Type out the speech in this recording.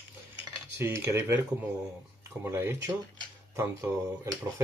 Si queréis ver cómo la he hecho, tanto el proceso.